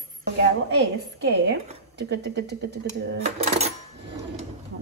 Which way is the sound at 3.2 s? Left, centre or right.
Centre.